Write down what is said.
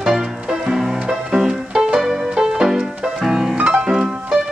(no speech)